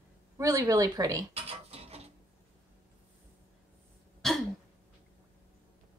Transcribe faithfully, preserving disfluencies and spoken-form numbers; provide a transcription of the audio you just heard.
Really, really pretty.